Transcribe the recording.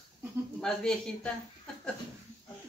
Más viejita.